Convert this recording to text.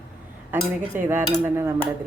അങ്ങനെയൊക്കെ ചെയ്ത കാരണം തന്നെ നമ്മുടെ ഇതിൽ.